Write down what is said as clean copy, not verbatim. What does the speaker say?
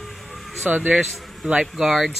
So there's lifeguards.